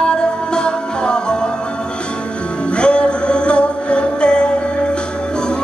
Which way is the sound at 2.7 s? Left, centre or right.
Left.